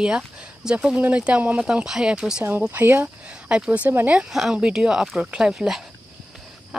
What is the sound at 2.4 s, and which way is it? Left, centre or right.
Speech, right.